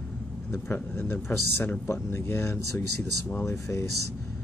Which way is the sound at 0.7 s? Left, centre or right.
Left.